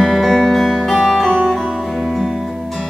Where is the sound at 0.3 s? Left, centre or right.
Centre.